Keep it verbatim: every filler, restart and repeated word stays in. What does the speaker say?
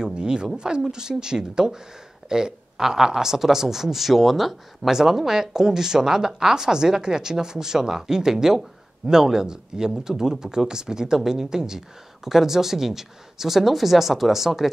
O nível, não faz muito sentido. Então, é, a, a, a saturação funciona, mas ela não é condicionada a fazer a creatina funcionar. Entendeu? Não, Leandro. E é muito duro, porque eu que expliquei também não entendi. O que eu quero dizer é o seguinte: se você não fizer a saturação, a creatina